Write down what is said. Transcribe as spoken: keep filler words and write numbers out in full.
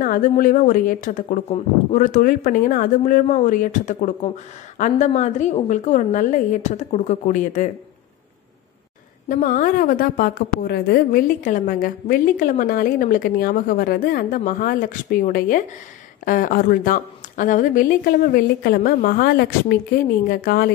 அது மூலியமாக ஒரு ஏற்றத்தை கொடுக்கும். ஒரு தொழில் பண்ணிங்கன்னா அது மூலியமாக ஒரு ஏற்றத்தை கொடுக்கும். அந்த மாதிரி உங்களுக்கு ஒரு நல்ல ஏற்றத்தை கொடுக்கக்கூடியது. நம்ம ஆறாவதாக பார்க்க போகிறது வெள்ளிக்கிழமைங்க. வெள்ளிக்கிழமைனாலே நம்மளுக்கு ஞாபகம் வர்றது அந்த மகாலட்சுமியுடைய அருள் தான். அதாவது வெள்ளிக்கிழமை வெள்ளிக்கிழமை மகாலட்சுமிக்கு நீங்கள் காலை